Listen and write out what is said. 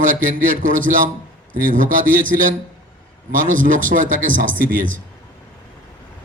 আমরা ক্যান্ডিডেট করেছিলাম, তিনি ধোকা দিয়েছিলেন, মানুষ লোকসভায় তাকে শাস্তি দিয়েছে।